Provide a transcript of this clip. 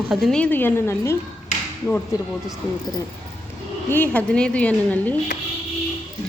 15 ಎನ್ನಲ್ಲಿ ನೋಡ್ತಿರ್ಬೋದು ಸ್ನೇಹಿತರೆ. ಈ 15 ಎನ್ನಲ್ಲಿ.